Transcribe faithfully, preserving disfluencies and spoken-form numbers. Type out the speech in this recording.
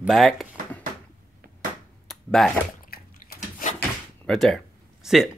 Back. Back. Right there. Sit.